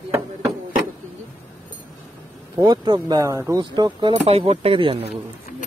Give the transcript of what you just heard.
For stroke බෑ මම. To stroke වල ෆයිව් පොට් එක තියන්න පුළුවන්.